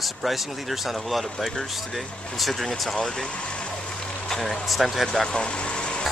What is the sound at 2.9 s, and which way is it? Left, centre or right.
Speech, centre.